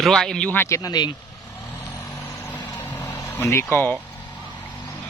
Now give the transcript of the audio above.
หรือว่า MU57 นั่นเอง วันนี้ก็